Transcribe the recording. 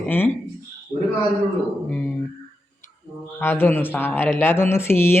ഒരു കാലിലുള്ളൂ. അതൊന്നും സാരല്ല, അതൊന്നും.